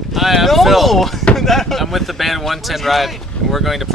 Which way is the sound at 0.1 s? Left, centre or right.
Centre.